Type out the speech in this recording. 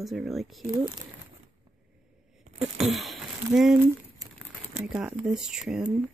Those are really cute. Then I got this trim.